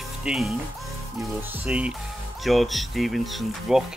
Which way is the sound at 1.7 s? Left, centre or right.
Centre.